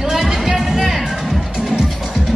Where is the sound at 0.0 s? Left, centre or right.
Centre.